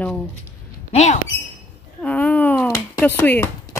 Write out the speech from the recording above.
No. 没有。哦，足水。